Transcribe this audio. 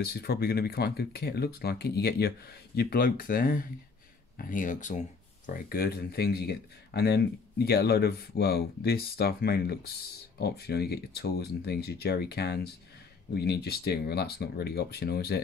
This is probably going to be quite a good kit. It looks like it. You get your bloke there, and he looks all very good and things. You get, and then you get a load of, well, this stuff mainly looks optional. You get your tools and things, your jerry cans. Well, you need your steering wheel. That's not really optional, is it?